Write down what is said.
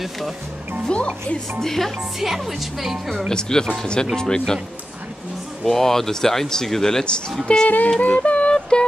Wo ist der Sandwich Maker? Es gibt einfach keinen Sandwich Maker. Boah, das ist der einzige, der letzte übrig gebliebene.